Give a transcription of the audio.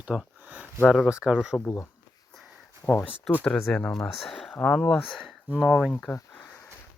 То зараз розкажу, що було. Ось тут резина у нас Анлас новенька.